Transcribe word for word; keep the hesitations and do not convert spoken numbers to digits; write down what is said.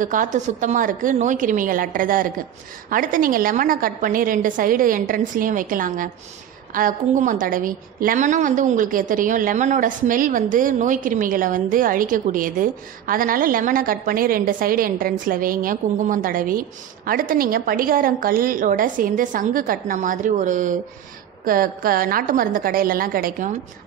காற்று சுத்தமாக இருக்குது, நோய் கிருமிகள் அற்றதாக இருக்குது. அடுத்து நீங்கள் லெமனை கட் பண்ணி ரெண்டு சைடு என்ட்ரன்ஸ்லேயும் வைக்கலாங்க. குங்குமம் தடவி. லெமனும் வந்து உங்களுக்கு தெரியும், லெமனோட ஸ்மெல் வந்து நோய் கிருமிகளை வந்து அழிக்கக்கூடியது. அதனால் லெமனை கட் பண்ணி ரெண்டு சைடு என்ட்ரன்ஸில் வைங்க குங்குமம் தடவி. அடுத்து நீங்கள் படிகாரம் கல்லோட சேர்ந்து சங்கு கட்டின மாதிரி ஒரு க க நாட்டு மருந்து கடையிலலாம் கிடைக்கும்.